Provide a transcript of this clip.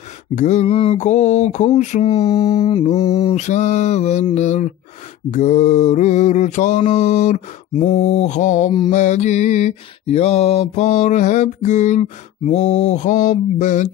Gül kokusunu sevenler görür tanır Muhammed'i, yapar hep gül muhabbeti.